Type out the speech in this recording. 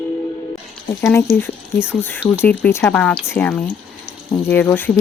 এখানে কিছু সুজির পিঠা বানাচ্ছি আমি, যে রশি।